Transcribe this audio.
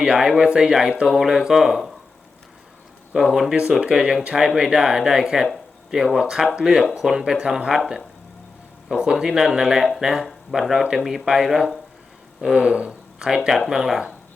ยายไว้ซะใหญ่โตเลยก็ หนที่สุดก็ยังใช้ไม่ได้ได้แค่เรียกว่าคัดเลือกคนไปทำฮัจญ์ ก็คนที่นั่นนั่นแหละนะบ้านเราจะมีไปแล้ว ใครจัดมั่งล่ะ